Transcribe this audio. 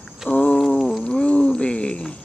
Oh, Ruby.